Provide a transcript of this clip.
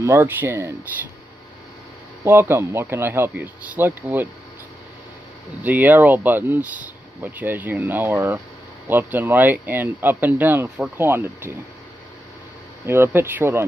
Merchant. Welcome, what can I help you? Select with the arrow buttons, which as you know are left and right and up and down for quantity. You're a bit short on